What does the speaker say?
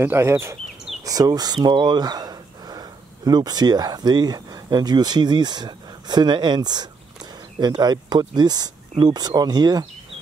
And I have so small loops here. And you see these thinner ends. And I put these loops on here.